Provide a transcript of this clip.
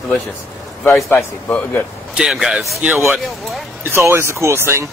Delicious. Very spicy, but good. Damn, guys, you know what? It's always the coolest thing.